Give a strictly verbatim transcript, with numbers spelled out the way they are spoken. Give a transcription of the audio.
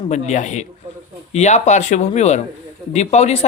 बनली आहे. या पार्श्वभूमीवर दीपावली.